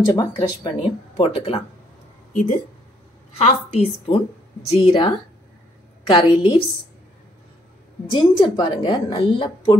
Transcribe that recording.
கொஞ்சமாக க்ரஷ் பண்ணியும் போட்டுக்கலாம். இது 1/2 டீஸ்பூன் ஜீரா, கறி லீவ்ஸ், ஜிஞ்சர் பாருங்க நல்லா பொடி.